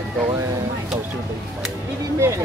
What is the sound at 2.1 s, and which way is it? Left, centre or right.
Speech, right.